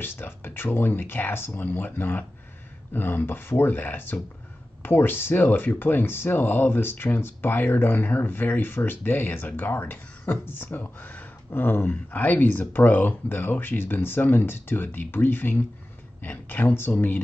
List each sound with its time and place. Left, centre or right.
0.0 s speech: left
16.2 s a sound: left
16.6 s speech: left